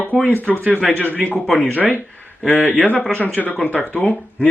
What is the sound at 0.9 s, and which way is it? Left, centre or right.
Speech, left.